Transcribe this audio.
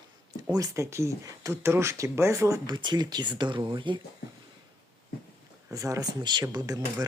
Ось такий тут трошки безлад, бо тільки з дороги. Зараз ми ще будемо.